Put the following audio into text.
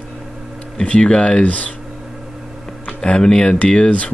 If you guys have any ideas